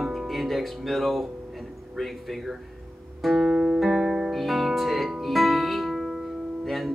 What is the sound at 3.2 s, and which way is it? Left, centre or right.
Music, centre.